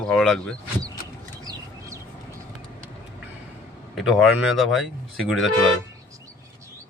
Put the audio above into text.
ভালো লাগবে। একটু হর্ন মেরে দাও ভাই, সিকিউরিটিটা চলে যাবে।